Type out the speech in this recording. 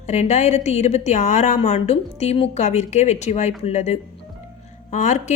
2026ஆம் ஆண்டும் திமுகவிற்கே வெற்றி வாய்ப்புள்ளது. ஆர்.கே.